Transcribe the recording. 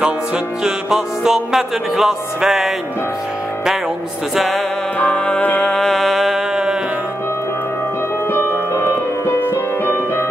Als het je past om met een glas wijn bij ons te zijn.